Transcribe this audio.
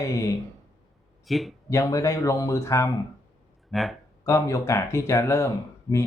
คิดยังไม่ได้ลงมือทำ นะก็มีโอกาสที่จะเริ่มมี